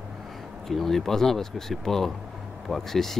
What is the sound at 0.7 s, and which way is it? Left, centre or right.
Speech, centre.